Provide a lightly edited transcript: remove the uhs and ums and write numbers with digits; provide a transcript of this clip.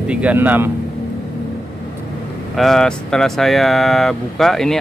36. Setelah saya buka, ini